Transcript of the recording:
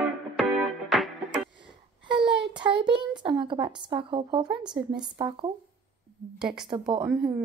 Hello Tobeans, and welcome back to Sparkle Pawprints with Miss Sparkle, Dexter Bottom, who